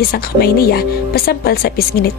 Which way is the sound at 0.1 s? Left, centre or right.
Left.